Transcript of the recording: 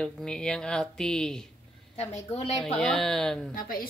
Ni iyang ati. May gulay pa oh. Ayan. Napa.